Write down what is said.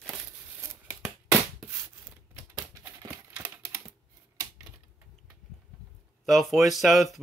The 4 South.